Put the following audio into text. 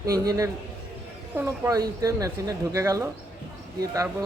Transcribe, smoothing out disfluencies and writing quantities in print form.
ইঞ্জিনের কোনো ইতে মেশিনে ঢুকে গেল, দিয়ে তারপর।